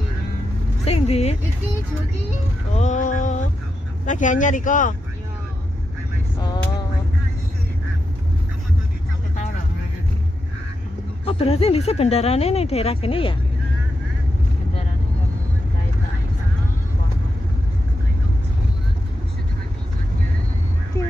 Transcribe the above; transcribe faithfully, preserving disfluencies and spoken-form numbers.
Sing ndi? Iki joki. Oh. Lagi anyar iko. Iya. Oh. Aku tahu lah iki. Oh, berarti dhisik bandarane ning daerah kene ya? Bandarane ngono kaitan sama kono.